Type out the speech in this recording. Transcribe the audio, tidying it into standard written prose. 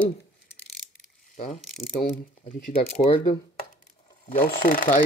Tá? Então a gente dá corda e ao soltar